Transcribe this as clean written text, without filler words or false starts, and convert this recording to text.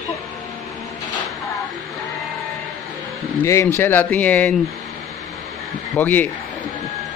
Game, Sheila, tingin. Pogi.